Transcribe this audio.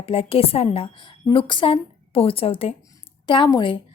आपल्या केसांना नुकसान पोहोचवते. त्यामुळे.